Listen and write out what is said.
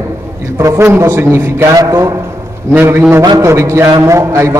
Il profondo significato nel rinnovato richiamo ai